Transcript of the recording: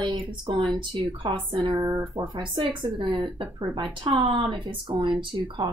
If it's going to cost center 456, it's going to approved by Tom. If it's going to cost